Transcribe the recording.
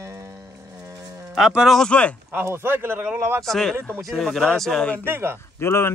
Ah, pero Josué. A Josué que le regaló la vaca a Miguelito. Muchísimas gracias. Dios lo bendiga. Dios lo bendiga.